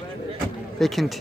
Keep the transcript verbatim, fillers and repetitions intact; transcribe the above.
They continue.